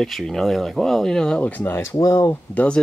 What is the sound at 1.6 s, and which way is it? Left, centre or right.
Speech, left.